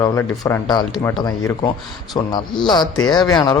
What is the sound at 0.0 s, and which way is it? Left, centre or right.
Speech, centre.